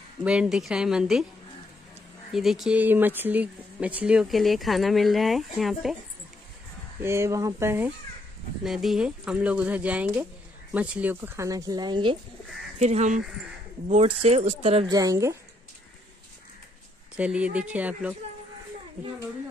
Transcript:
Band दिख रहा है मंदिर। ये देखिए, ये मछलियों के लिए खाना मिल रहा है यहाँ पे। ये वहाँ पर है, नदी है। हम लोग उधर जाएंगे, मछलियों को खाना खिलाएंगे, फिर हम बोट से उस तरफ जाएंगे। चलिए देखिए आप लोग।